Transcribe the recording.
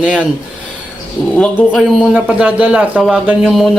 Na yan. Huwag ko kayo muna padadala. Tawagan nyo muna.